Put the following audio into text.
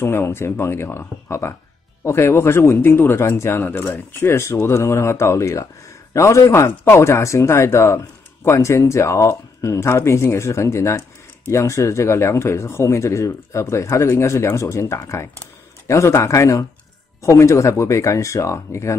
重量往前放一点好了，好吧。OK，我可是稳定度的专家呢，对不对？确实我都能够让它倒立了。然后这一款豹甲形态的贯千角，它的变形也是很简单，一样是这个两腿是后面这里是不对，它这个应该是两手先打开，两手打开呢，后面这个才不会被干涉啊。你可以看。